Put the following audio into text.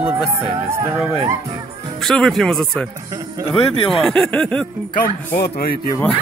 Веселі, здоровенькі. Що вип'ємо за це? Вип'ємо. Компот вип'ємо.